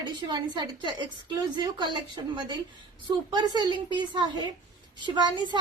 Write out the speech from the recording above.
Shivani साडीच्या exclusive collection मधील super selling piece आहे. शिवानी.